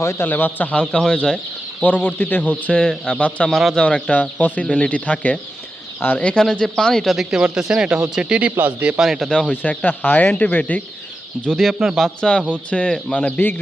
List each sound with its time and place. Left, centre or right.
0.0 s a man's voice: left
0.3 s speech: left; by 1.4 s centre
1.8 s speech: left
3.5 s speech: centre
3.8 s speech: left; by 8.5 s centre
9.0 s speech: centre
9.5 s speech: left
11.3 s speech: centre
12.0 s speech: centre